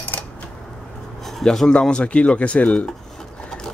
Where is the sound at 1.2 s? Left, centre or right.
Centre.